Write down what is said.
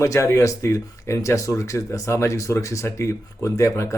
कर्मचारी असतील, यांच्या सामाजिक सुरक्षेसाठी कोणत्याही प्रकार.